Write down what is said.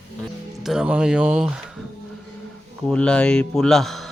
Ito naman yung kulay pula.